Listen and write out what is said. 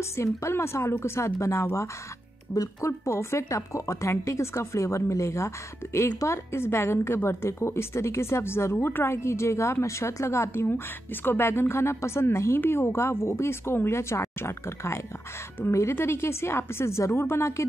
Simple मसालों के साथ बना हुआ बिल्कुल परफेक्ट आपको ऑथेंटिक इसका फ्लेवर मिलेगा। तो एक बार इस बैगन के भरते को इस तरीके से आप ज़रूर ट्राई कीजिएगा। मैं शर्त लगाती हूँ जिसको बैगन खाना पसंद नहीं भी होगा वो भी इसको उंगलियां चाट चाट कर खाएगा। तो मेरे तरीके से आप इसे ज़रूर बना के।